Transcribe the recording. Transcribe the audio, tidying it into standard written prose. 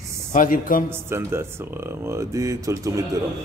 هذه بكم؟ ستاندات دي 300 درهم.